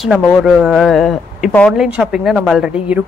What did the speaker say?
நம்ம ஒரு இப்போ ஆன்லைன் ஷாப்பிங்னா நம்ம ஆல்ரெடி இருக்கும்.